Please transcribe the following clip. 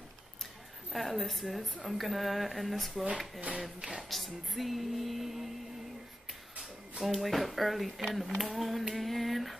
At Alyssa's, I'm gonna end this vlog and catch some Z's. Gonna wake up early in the morning.